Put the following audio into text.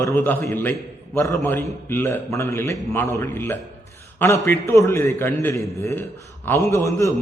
வருவதாக இல்லை, வர்ற மாதிரியும் இல்லை, மனநிலையில் மாணவர்கள் இல்லை. ஆனால் பெற்றோர்கள் இதை கண்டறிந்து அவங்க வந்து